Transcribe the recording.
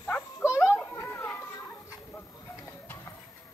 Taki kolor?